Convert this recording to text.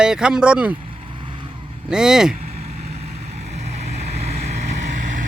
คำรณ นี่